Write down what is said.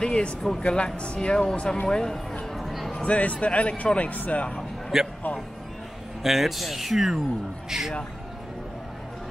Think it's called Galaxia or somewhere. It's the electronics. Yep. Part. And it's huge. Yeah.